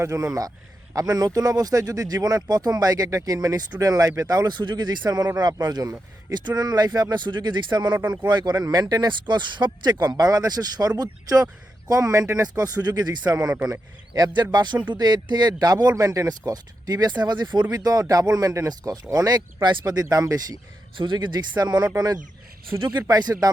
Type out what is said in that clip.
জন্য না। আপনার নতুন অবস্থায় যদি জীবনের প্রথম বাইক একটা কিনবেন স্টুডেন্ট লাইফে, তাহলে Suzuki Gixxer monotone আপনার জন্য। স্টুডেন্ট লাইফে আপনার Suzuki Gixxer monotone ক্রয় করেন, মেনটেন্যান্স কস্ট সবচেয়ে কম, বাংলাদেশের সর্বোচ্চ কম maintenance cost Suzuki Gixxer মনোটনে। FZ version 2-তে এর থেকে double maintenance cost, TVS Apache 4V তো double maintenance cost, অনেক প্রাইস পাতির দাম বেশি। সুজুকি জিক্সার মনোটনের সুজুকির প্রাইসের দাম।